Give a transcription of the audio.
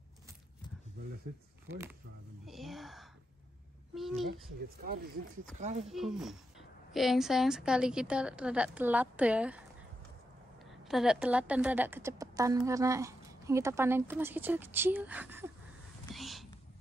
Weil das jetzt feucht war. Iya. Mini. Die wachsen jetzt gerade, die sind jetzt gerade gekommen. Oke, yang sayang sekali kita rada telat ya. Rada telat dan rada kecepatan karena yang kita panen itu masih kecil-kecil. Nih.